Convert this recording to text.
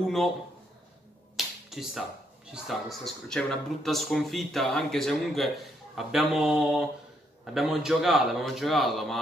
1. Ci sta questa, c'è una brutta sconfitta, anche se comunque abbiamo giocato, ma.